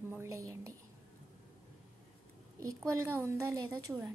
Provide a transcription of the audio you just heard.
ముళ్ళు వేయండి. ఈక్వల్గా ఉందా లేదో చూడండి.